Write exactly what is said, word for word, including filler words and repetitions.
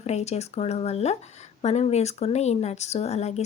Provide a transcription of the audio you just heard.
Fry చేసుకోవడం వల్ల మనం వేసుకున్న ఈ నట్స్ అలాగే.